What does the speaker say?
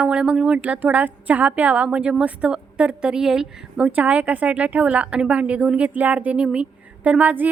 त्यामुळे मग म्हटलं थोडा चहा प्यावा, म्हणजे मस्त तरतरी येईल. मग चहा एका साईडला ठेवला आणि भांडी धुवून घेतली अर्धी निम्मी. तर माझी.